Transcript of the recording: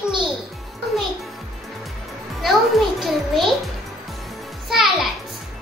Me. Now we can make salads.